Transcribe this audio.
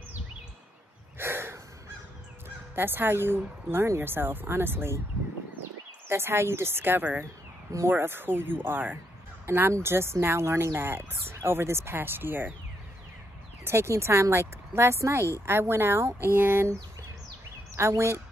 That's how you learn yourself, honestly. That's how you discover more of who you are. And I'm just now learning that over this past year. Taking time, like last night, I went out and I went